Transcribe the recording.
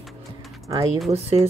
Aí você